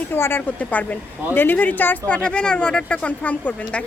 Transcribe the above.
থেকে অর্ডার করতে পারবেন। ডেলিভারি চার্জ পাঠাবেন আর অর্ডারটা কনফার্ম করবেন। দেখেন।